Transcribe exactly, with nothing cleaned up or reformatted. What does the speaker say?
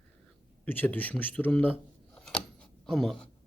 üçe düşmüş durumda. Ama